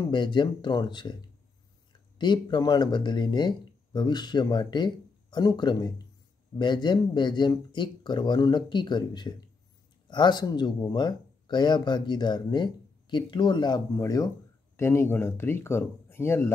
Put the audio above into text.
2:3 છે. તે પ્રમાણ બદલીને ભવિષ્ય માટે અનુક્રમે 2:2:1 કરવાનું નક્કી કર્યું છે. આ સંજોગોમાં કયા ભાગીદારને કેટલો લાભ મળ્યો તેની ગણતરી કરો. અહીંયા.